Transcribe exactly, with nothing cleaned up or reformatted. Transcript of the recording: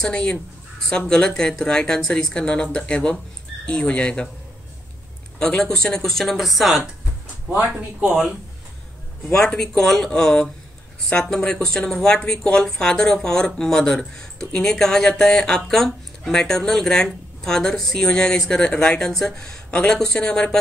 है ये सब गलत है, तो राइट आंसर इसका none of the above E हो जाएगा। अगला क्वेश्चन है क्वेश्चन नंबर सात, what we call what we call सात नंबर है question number, what we call father of our mother. तो इन्हें कहा जाता है आपका maternal grand father, सी हो जाएगा इसका राइट आंसर। अगला क्वेश्चन है हमारे पास।